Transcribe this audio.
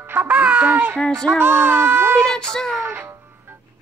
Bye-bye. We'll be back soon.